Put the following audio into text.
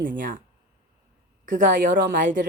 그가 여러 말들을.